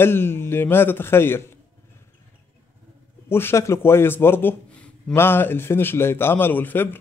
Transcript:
أقل ما تتخيل، والشكل كويس برضه مع ال finish اللي هيتعمل والفبر.